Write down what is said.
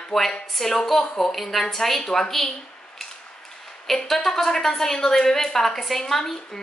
Pues se lo cojo enganchadito aquí. Todas estas cosas que están saliendo de bebé, para las que seáis mami,